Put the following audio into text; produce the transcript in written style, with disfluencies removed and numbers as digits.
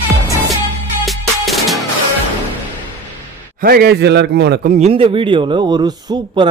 Hi guys, எல்லாருக்குமே வணக்கம். இந்த வீடியோவில் ஒரு சூப்பரான